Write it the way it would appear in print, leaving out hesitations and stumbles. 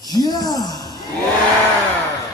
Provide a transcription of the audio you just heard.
Yeah!